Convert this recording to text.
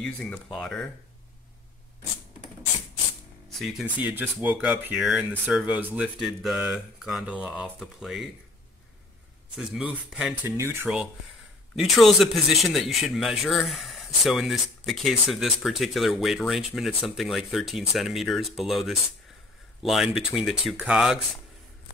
Using the plotter. So you can see it just woke up here and the servos lifted the gondola off the plate. It says move pen to neutral. Neutral is a position that you should measure. So in the case of this particular weight arrangement, it's something like 13 centimeters below this line between the two cogs.